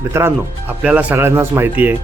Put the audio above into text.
मित्रांनो, आपल्याला सगळ्यांनाच माहिती आहे.